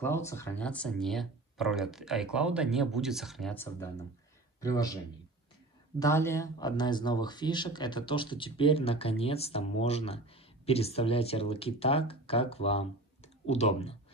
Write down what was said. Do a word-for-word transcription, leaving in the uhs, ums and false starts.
iCloud сохраняться не, пароль от iCloud не будет сохраняться в данном приложении. Далее, одна из новых фишек — это то, что теперь наконец-то можно переставлять ярлыки так, как вам удобно.